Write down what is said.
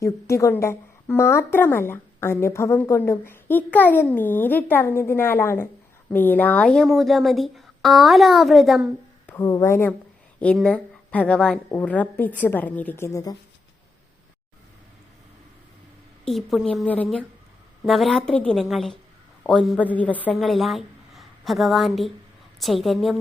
യുക്തി കൊണ്ട് മാത്രമല്ല അനുഭവം കൊണ്ടും ഇക്കാര്യം നേരിട്ടറിഞ്ഞതിനാലാണ് മേലായ മൂലമതി ആലാവൃതം ഭുവനം എന്ന് ഭഗവാൻ ഉറപ്പിച്ചു പറഞ്ഞിരിക്കുന്നത്. ഈ പുണ്യം നിറഞ്ഞ നവരാത്രി ദിനങ്ങളിൽ 9 ദിവസങ്ങളിലായി ഭഗവാന്റെ ചൈതന്യം.